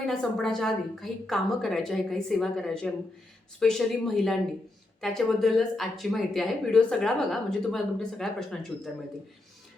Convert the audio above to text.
महिना संपण्याच्या आधी काही कामं करायची आहे, काही सेवा करायची आहे, स्पेशली महिलांनी, त्याच्याबद्दलच आजची माहिती आहे. व्हिडिओ सगळा बघा, म्हणजे तुम्हाला तुमच्या सगळ्या प्रश्नांची उत्तर मिळतील.